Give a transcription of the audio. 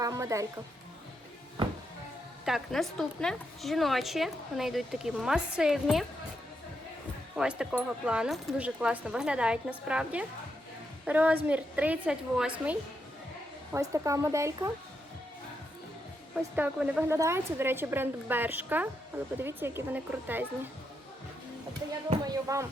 Моделька. Так, наступне жіночі. Вони йдуть такі масивні. Ось такого плану. Дуже класно виглядають насправді. Розмір 38. Ось така моделька. Ось так вони виглядають. Це, до речі, бренд Bershka. Але подивіться, які вони крутезні. Тобто, я думаю, вам